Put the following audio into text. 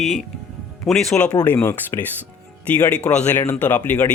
Pune Solapur demo express, ती गाडी cross झाल्यानंतर आपली गाडी.